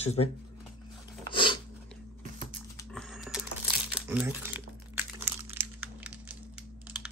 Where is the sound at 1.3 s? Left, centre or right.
Centre.